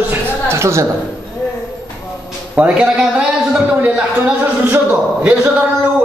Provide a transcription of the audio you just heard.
تحت الجدر، ولكن راه كنهضر على الجدر الأولي. لاحظتونا جوج الجذور، غير الجذر الأول.